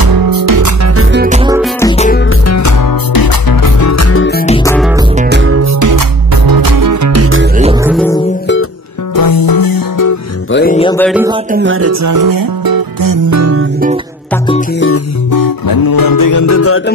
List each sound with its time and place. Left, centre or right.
0.0 s music: right
0.9 s music: right
1.6 s music: centre
2.2 s music: left
4.6 s music: centre
4.9 s music: centre; by 7.4 s right
7.5 s music: centre
7.9 s music: centre
9.1 s music: left
10.5 s music: left; by 11.2 s centre
11.5 s music: right
15.3 s music: left